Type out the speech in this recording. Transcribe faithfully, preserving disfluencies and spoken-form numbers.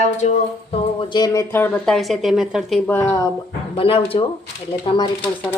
આવજો તો જે મેથડ બતાવી છે તે મેથડથી બનાવજો, એટલે તમારી પણ સરસ.